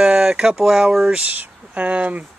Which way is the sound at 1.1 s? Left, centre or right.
Right.